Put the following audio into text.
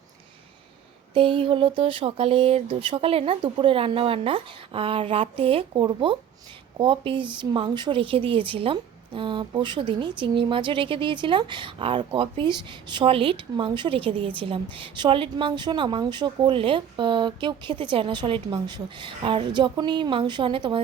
তো এই হলো তো সকালের না দুপুরে রান্না বান্না। আর রাতে করব ক পিস মাংস রেখে দিয়েছিলাম পরশু দিনই, চিংড়ি মাছও রেখে দিয়েছিলাম আর ক পিস সলিড মাংস রেখে দিয়েছিলাম। সলিড মাংস না, মাংস করলে কেউ খেতে চায় না সলিড মাংস। আর যখনই মাংস আনে তোমাদের।